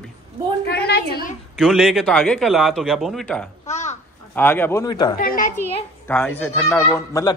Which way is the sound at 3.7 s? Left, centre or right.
Left.